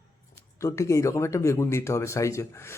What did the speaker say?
তো ঠিক এইরকম একটা বেগুন নিতে হবে সাইজের।